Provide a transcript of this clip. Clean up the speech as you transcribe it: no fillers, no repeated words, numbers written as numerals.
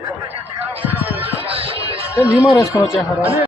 లీమార్ వేసుకొని వచ్చేసారా?